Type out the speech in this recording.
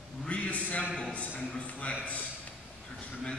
Reassembles and reflects her tremendous.